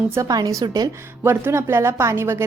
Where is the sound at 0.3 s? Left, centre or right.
Right.